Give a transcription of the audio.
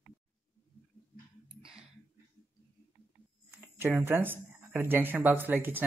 చూడండి ఫ్రెండ్స్, అక్కడ జంక్షన్ బాక్స్లో ఎక్కించిన.